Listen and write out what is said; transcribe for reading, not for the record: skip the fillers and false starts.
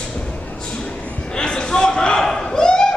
Yes, let's roll, go!